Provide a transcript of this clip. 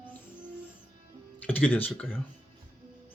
어떻게 되었을까요?